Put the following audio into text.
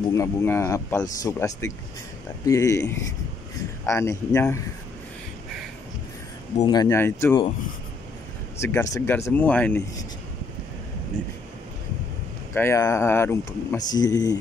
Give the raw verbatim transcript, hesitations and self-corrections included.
Bunga-bunga palsu plastik. Tapi anehnya bunganya itu segar-segar semua ini. Nih. Kayak rumput masih.